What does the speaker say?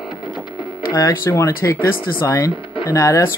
I actually want to take this design and add S